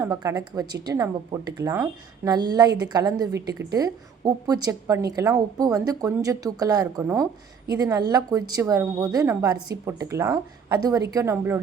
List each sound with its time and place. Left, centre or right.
0.0 s a woman's voice: centre